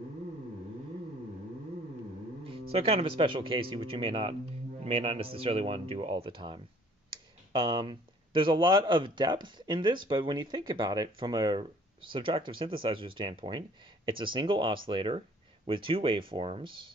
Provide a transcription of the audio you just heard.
So kind of a special case which you may not necessarily want to do all the time. There's a lot of depth in this, but when you think about it from a subtractive synthesizer standpoint, it's a single oscillator with two waveforms.